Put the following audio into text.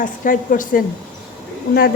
Subscribe করছেন, ওনাদের।